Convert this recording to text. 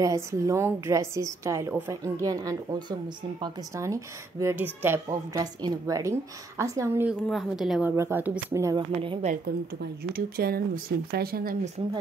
Dress, long dresses style of an Indian and also Muslim Pakistani wear this type of dress in a wedding. Assalamu alaikum warahmatullahi wabarakatuh. Bismillahirrahmanirrahim. Welcome to my YouTube channel Muslim Fashion and Muslim.